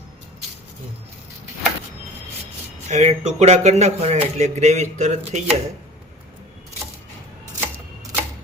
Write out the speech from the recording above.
હવે ટુકડા કરી નાખવાના એટલે ગ્રેવી તરત થઈ જાય.